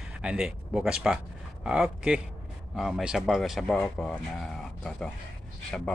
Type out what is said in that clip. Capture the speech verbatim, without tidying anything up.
Ah, hindi, bukas pa. Okay. Uh, may sabaw, sabaw ako. Ma, ito, to. Sabaw.